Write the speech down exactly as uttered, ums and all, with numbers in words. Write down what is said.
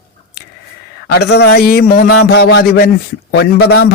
അടുത്തതായി മൂന്നാം ഭാവാധിപൻ ഒൻപതാം.